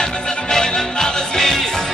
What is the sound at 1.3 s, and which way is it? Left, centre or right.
Music, centre.